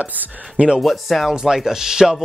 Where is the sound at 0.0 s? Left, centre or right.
Right.